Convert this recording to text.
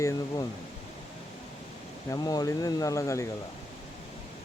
എന്ന് പോന്നു. ഞാൻ മുകളിൽ നിന്നുള്ള കളികളാണ്.